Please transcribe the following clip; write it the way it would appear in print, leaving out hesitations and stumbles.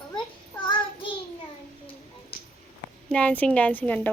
Dancing dancing అంటావు.